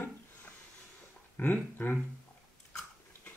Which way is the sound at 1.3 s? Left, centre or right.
Left.